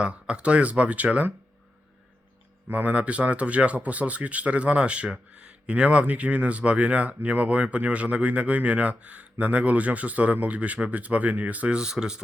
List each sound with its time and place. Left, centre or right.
0.0 s speech: centre
2.6 s speech: right